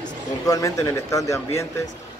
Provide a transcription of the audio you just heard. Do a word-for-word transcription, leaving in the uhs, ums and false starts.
Puntualmente en el stand de ambientes.